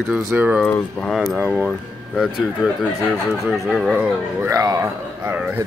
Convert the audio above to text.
Two zeros behind that one. That 2 3 3 0 0 0 0. Yeah, I don't know. Hit.